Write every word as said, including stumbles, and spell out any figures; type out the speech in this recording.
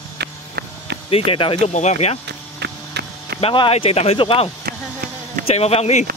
Đi chạy tập thể dục một vòng nhá. Bác Hoa ơi, chạy tập thể dục không? Chạy một vòng đi.